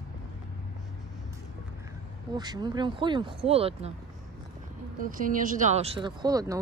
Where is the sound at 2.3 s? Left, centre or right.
Centre.